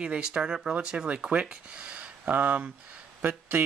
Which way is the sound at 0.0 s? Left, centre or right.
Centre.